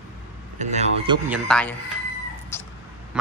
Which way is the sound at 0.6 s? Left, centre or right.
Centre.